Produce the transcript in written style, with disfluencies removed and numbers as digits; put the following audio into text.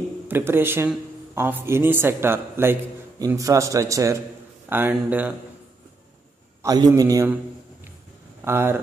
Preparation of any sector like infrastructure and aluminium or.